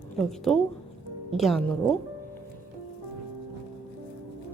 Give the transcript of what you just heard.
여기도 이 안으로.